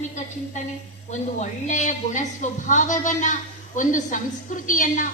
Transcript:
ಚಿಂತನೆ, ಒಂದು ಒಳ್ಳೆಯ ಗುಣ ಸ್ವಭಾವವನ್ನ, ಒಂದು ಸಂಸ್ಕೃತಿಯನ್ನ.